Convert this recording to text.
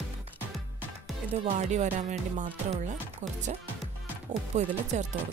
ഇത് വാടി വരാൻ വേണ്ടി മാത്രമുള്ള കുറച്ച് ഉപ്പ് ഇതിൽ ചേർത്ത് കൊടുക്കാം.